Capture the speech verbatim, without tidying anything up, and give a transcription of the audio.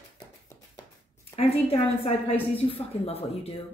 And deep down inside, Pisces, you fucking love what you do.